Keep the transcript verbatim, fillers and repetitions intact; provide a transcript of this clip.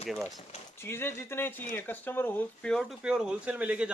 के पास। चीजें जितने चाहिए customer pure to pure wholesale में लेके।